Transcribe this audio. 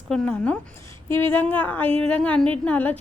చేసుకున్నాను. ఈ విధంగా అన్నిటిని అలా.